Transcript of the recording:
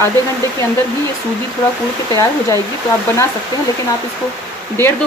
आधे घंटे के अंदर भी ये सूजी थोड़ा फूल के तैयार हो जाएगी, तो आप बना सकते हैं। लेकिन आप इसको 1.5-2